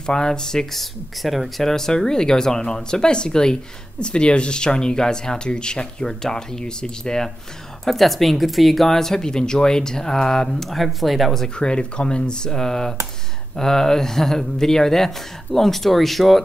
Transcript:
5, 6, etc., etc. So it really goes on and on. So basically, this video is just showing you guys how to check your data usage there. Hope that's been good for you guys. Hope you've enjoyed. Hopefully that was a Creative Commons video there. Long story short,